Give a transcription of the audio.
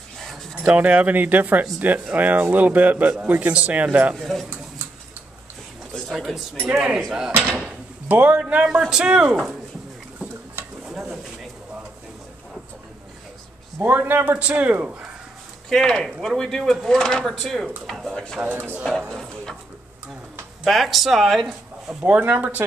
Don't have any different, well, a little bit, but we can sand that. Looks like it's split on the Okay. back. Board number two. I know that they make a lot of things that aluminum coasters. Board number two. Okay, what do we do with board number two? Backside of board number two.